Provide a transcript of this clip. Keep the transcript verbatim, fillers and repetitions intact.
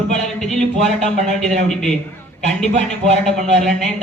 பொறுப்பாளர்கிட்ட சொல்லி போராட்டம் பண்ண வேண்டியது அப்படின்ட்டு. கண்டிப்பா என்ன போராட்டம் பண்ணுவார்ல.